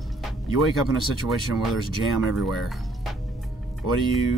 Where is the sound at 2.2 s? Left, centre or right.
Centre.